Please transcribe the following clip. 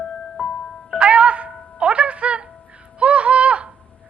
Ayaz, orada mısın? Hu hu.